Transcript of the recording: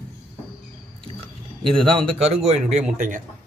இதுதான் வந்து கருங்கோழியினுடைய முட்டைங்க.